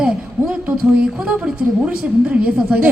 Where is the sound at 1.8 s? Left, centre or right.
Right.